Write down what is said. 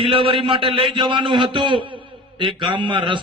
Delivery માટે લઈ જવાનું હતું, એ ગામમાં રસ્તો.